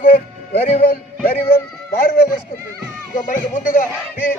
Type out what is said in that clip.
Good, very well, very well, marvellous. మనకు ముందుగా P.